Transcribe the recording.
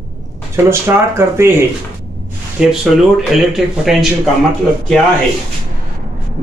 चलो स्टार्ट करते हैं कि absolute electric potential का मतलब क्या है।